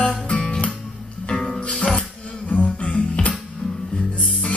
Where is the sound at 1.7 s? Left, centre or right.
Left.